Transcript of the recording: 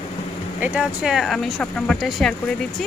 এটা হচ্ছে আমি শপ নাম্বারটা শেয়ার করে দিচ্ছি।